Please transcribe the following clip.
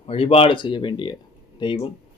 வழிபாடு செய்ய வேண்டிய தெய்வம்.